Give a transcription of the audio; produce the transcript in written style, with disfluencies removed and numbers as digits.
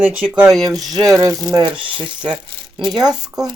Чекає вже розмерзшеся м'яско.